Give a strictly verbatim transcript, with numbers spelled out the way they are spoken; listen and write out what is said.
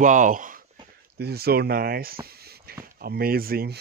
Wow, this is so nice, amazing.